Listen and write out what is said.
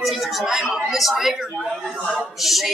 Teacher's name, Miss Yeager. She